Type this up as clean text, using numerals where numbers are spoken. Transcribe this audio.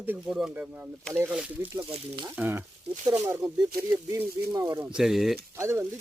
போடுவாங்க அந்த பழைய காலத்து வீட்டில் பார்த்தீங்கன்னா உத்தரமா இருக்கும், அப்படியே பெரிய பீமா வரும். சரி. அது வந்து.